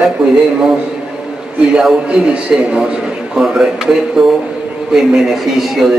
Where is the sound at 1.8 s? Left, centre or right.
Centre.